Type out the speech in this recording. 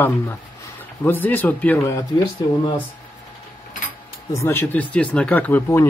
Вот здесь вот первое отверстие у нас. Значит, естественно, как вы поняли,